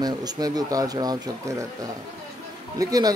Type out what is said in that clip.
उसमें भी उतार चढ़ाव चलते रहता है। लेकिन।